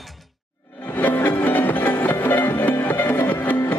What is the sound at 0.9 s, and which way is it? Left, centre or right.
Music, left.